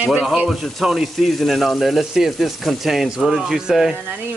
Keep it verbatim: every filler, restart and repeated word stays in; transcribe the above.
With a whole bunch of Tony seasoning on there. Let's see if this contains, what did you say? Man, I didn't.